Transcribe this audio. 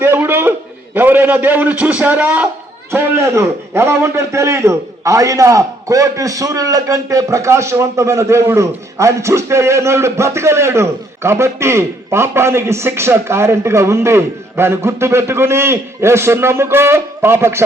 దేవుడు ఎవరైనా దేవుని చూశారా? చూడలేదు. ఎలా ఉంటాడో తెలియదు. ఆయన కోటి సూర్యుల కంటే ప్రకాశవంతమైన దేవుడు. ఆయన చూస్తే ఏ నరుడు బ్రతకలేడు. కాబట్టి పాపానికి శిక్ష గ్యారెంటీగా ఉంది. దాన్ని గుర్తు పెట్టుకుని యేసు నమ్ముకో, పాప.